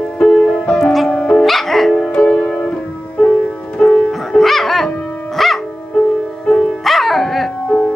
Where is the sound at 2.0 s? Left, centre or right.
Centre.